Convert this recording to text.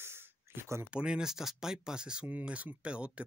Y cuando ponen estas pipas es un pedote.